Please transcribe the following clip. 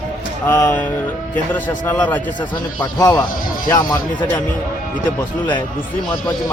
केंद्र शासनाला राज्य शासनाने पाठवावा या मागणीसाठी आम्ही इथे बसलेलो आहे. दुसरी महत्त्वाची.